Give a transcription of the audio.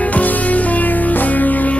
(no speech)